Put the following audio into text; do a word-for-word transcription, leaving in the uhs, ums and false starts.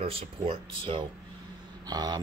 Support. So um,